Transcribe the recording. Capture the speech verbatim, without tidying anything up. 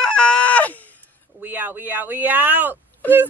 We out, we out, we out.